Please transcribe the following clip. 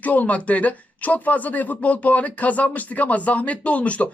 Olmaktaydı. Çok fazla da futbol puanı kazanmıştık ama zahmetli olmuştu.